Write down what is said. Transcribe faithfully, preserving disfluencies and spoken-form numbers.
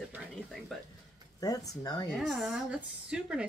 Or anything, but That's nice. Yeah, that's super nice.